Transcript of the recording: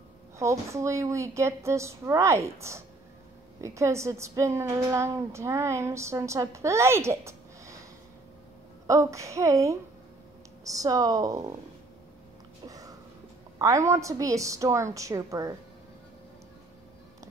Hopefully we get this right, because it's been a long time since I played it. Okay, so I want to be a stormtrooper.